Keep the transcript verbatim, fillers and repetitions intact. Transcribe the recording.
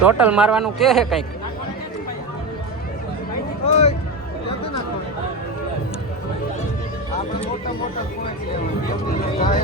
Total મારવાનું કે હે કંઈક. આપણે મોટા મોટા પોઈન્ટ લેવાના.